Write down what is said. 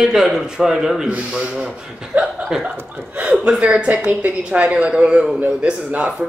Think I'd have tried everything by now. Was there a technique that you tried and you're like, oh no, this is not for